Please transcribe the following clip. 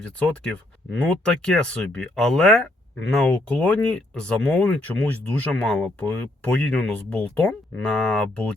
Ну, таке собі. Але на Уклоні замовлень чомусь дуже мало. Порівняно з Болтом. На Болті.